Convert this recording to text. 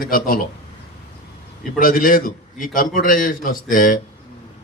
గతంలో. ఇప్పుడు అది లేదు. ఈ కంప్యూటరైజేషన్ వస్తే.